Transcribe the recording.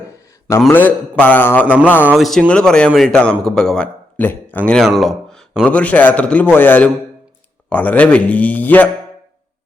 നമ്മളെ ആവശ്യങ്ങൾ പറയാൻ വേണ്ടിയിട്ടാണ് നമുക്ക് ഭഗവാൻ, അല്ലേ? അങ്ങനെയാണല്ലോ. നമ്മളിപ്പോൾ ഒരു ക്ഷേത്രത്തിൽ പോയാലും വളരെ വലിയ